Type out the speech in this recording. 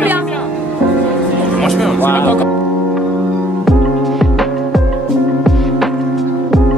Bien. Mange bien.